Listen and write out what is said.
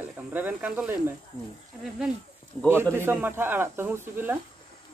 ᱞᱮᱠᱟᱢ ᱨᱮᱵᱮᱱ ᱠᱟᱱ ᱫᱚ ᱞᱟᱹᱭ ᱢᱮ᱾ ᱨᱮᱵᱮᱱ᱾ ᱵᱤᱨ ᱫᱤᱥᱚᱢ ᱢᱟᱴᱷᱟ ᱟᱲᱟᱜ ᱛᱟᱹᱦᱩ ᱥᱤᱵᱤᱞᱟ,